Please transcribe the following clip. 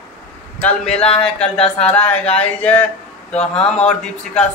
कल मेला है, कल दशहरा है गाइज। तो हम और दीपशिखा।